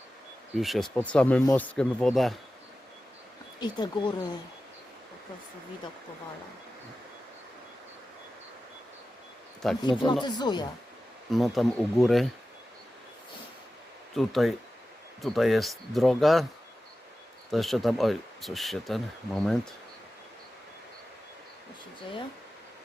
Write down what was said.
Już jest pod samym mostkiem woda. I te góry. Po prostu widok powala. Tak, no to no, Hipnotyzuje. No tam u góry. Tutaj jest droga. To jeszcze tam, oj, coś się ten, moment. Co się dzieje?